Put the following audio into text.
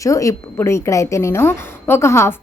ఇప్పుడు ఇక్కడైతే నేను ఒక హాఫ్